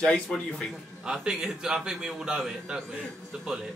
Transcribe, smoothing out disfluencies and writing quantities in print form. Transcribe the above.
Jace, what do you think? I think we all know it, don't we? It's the Bullet.